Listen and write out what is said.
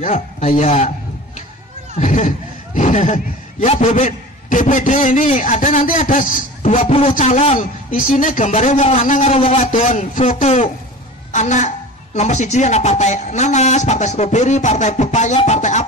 Ya. Iya. Ya, DPD ini ada, nanti ada 20 calon, isinya gambarnya wong lanang karo wong wadon, foto anak nomor siji anak partai nanas, partai stroberi, partai pepaya, partai apa.